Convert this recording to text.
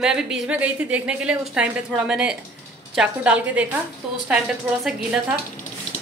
मैं अभी बीच में गई थी देखने के लिए, उस टाइम पे थोड़ा मैंने चाकू डाल के देखा तो उस टाइम पे थोड़ा सा गीला था।